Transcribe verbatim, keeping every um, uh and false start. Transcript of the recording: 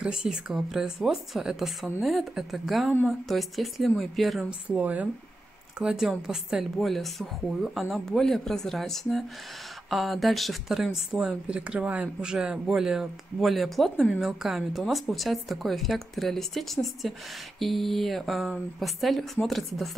Российского производства. Это Сонет, это Гамма. То есть если мы первым слоем кладем пастель более сухую, она более прозрачная, а дальше вторым слоем перекрываем уже более, более плотными мелками, то у нас получается такой эффект реалистичности, и э, пастель смотрится достаточно.